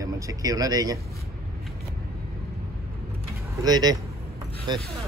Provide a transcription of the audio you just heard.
Mình sẽ kêu nó đi nha. Đi đi. Đi.